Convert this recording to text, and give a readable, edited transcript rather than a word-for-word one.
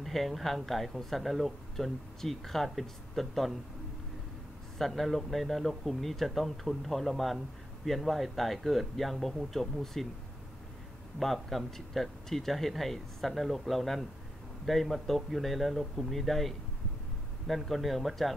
ແທງຮ່າງກາຍຂອງສັດນະລົກຈົນຈີກຂາດເປັນຕອນໆ. ສັດນະລົກໃນນະລົກຂຸມນີ້ຈະຕ້ອງທົນທໍລະມານ ວຽນວ່າຍຕາຍເກີດຢ່າງບໍ່ຮູ້ຈົບຮູ້ສິ້ນ. ບາບກຳທີ່ຈະເຮັດໃຫ້ສັດນະລົກເຫຼົ່ານັ້ນໄດ້ມາຕົກຢູ່ໃນນະລົກຂຸມນີ້ໄດ້ ນັ້ນກໍເນື່ອງມາຈາກ